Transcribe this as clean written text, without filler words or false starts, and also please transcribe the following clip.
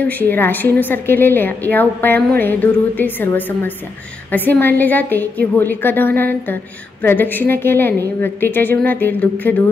दिवशी राशीनुसार केलेल्या या उपायामुळे दूर होतील सर्व समस्या. असे मानले जाते की होलिका दहनानंतर प्रदक्षिणा केल्याने व्यक्तीच्या जीवनातील दुःखे दूर.